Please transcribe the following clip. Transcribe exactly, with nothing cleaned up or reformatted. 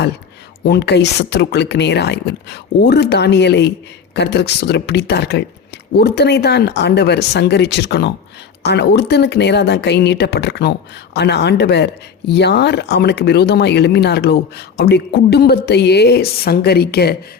உன் கை சத்துருக்களுக்கு நேராய். ஒரு தானியேலை கர்த்தருக்கு ஸ்தோத்திரம் பிடித்தார்கள். ஒருத்தனை தான் ஆண்டவர் சங்கரிச்சிருக்கணும். ஆனால் ஒருத்தனுக்கு நேராக தான் கை நீட்டப்பட்டிருக்கணும். ஆனால் ஆண்டவர் யார் அவனுக்கு விரோதமாக எழும்பினார்களோ அவருடைய குடும்பத்தையே சங்கரிக்க.